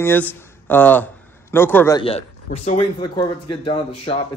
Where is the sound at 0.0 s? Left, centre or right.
Centre.